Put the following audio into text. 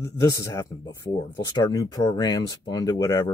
This has happened before. They'll start new programs, fund it, whatever.